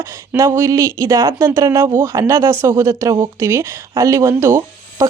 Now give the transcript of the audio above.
ನಾವು ಇಲ್ಲಿ ಇದಾದ ನಂತರ ನಾವು ಅನ್ನದಾಸೋಹದ ಹತ್ರ ಹೋಗ್ತೀವಿ. ಅಲ್ಲಿ ಒಂದು.